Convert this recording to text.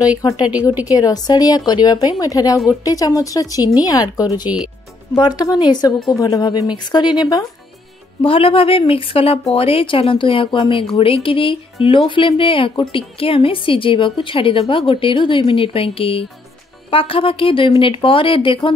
ଏଇ ଖଟାଟିକୁ ଟିକେ ରସାଳିଆ କରିବା ପାଇଁ ମୁଁ ଏଠାରେ ଆଉ ଗୋଟେ ଚାମଚର ଚିନି ଆଡ଼୍ କରୁଛି। ବର୍ତ୍ତମାନ ଏସବୁକୁ ଭଲ ଭାବେ ମିକ୍ସ କରିନେବା। ଭଲ ଭାବେ ମିକ୍ସ କଲା ପରେ ଚାଲନ୍ତୁ ଏହାକୁ ଆମେ ଘୋଡ଼େଇକିରି ଲୋ ଫ୍ଲେମ୍ରେ ଏହାକୁ ଟିକେ ଆମେ ସିଝେଇବାକୁ ଛାଡ଼ିଦେବା 1ରୁ 2 ମିନିଟ୍ ପାଇଁକି। ପାଖାପାଖି 2 ମିନିଟ୍ ପରେ ଦେଖନ୍ତୁ।